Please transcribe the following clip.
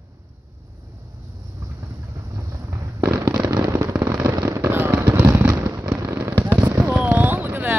Oh, that's cool. Look at that.